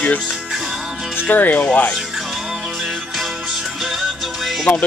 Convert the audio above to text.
Your stereo light. We're going to